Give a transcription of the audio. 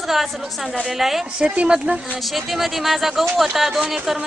गव्हाचं नुकसान झालेलं आहे. शेतीमधलं? शेतीमध्ये माझा गहू होता 2 एकर.